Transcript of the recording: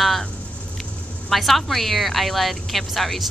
My sophomore year, I led campus outreach.